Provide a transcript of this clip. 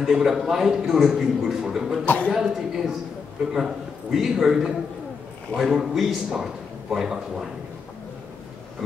They would apply it, it would have been good for them. But the reality is, look, man, we heard it, why don't we start by applying it?